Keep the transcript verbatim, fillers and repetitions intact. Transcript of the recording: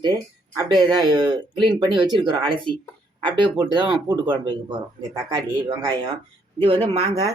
அப்படியே தான் க்ளீன் பண்ணி வச்சுருக்குறோம் அலசி. அப்படியே போட்டு தான் பூண்டு குழம்பு வைக்க போகிறோம். இந்த தக்காளி, வெங்காயம், இது வந்து மாங்காய்.